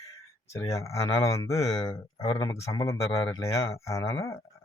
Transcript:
சரியா? அதனால் வந்து அவர் நமக்கு சம்பளம் தர்றாரு இல்லையா? அதனால்.